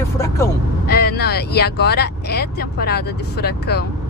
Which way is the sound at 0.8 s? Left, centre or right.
Left.